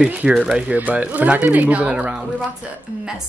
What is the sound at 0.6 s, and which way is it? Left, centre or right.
Speech, centre.